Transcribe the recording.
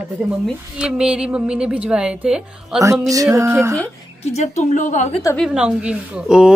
थे मम्मी, ये मेरी मम्मी ने भिजवाए थे और मम्मी ने रखे थे कि जब तुम लोग आओगे तभी बनाऊंगी इनको।